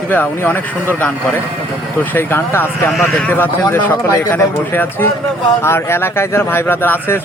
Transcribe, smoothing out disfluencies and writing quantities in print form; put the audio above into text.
উনি অনেক সুন্দর গান করে। তো সেই গানটা আজকে আমরা দেখতে পাচ্ছেন যে সকলে এখানে বসে আছি। আর এলাকায় যারা ভাই ব্রাদার আছে।